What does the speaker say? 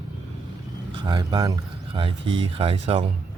ขายบ้าน ขายที ขายซอง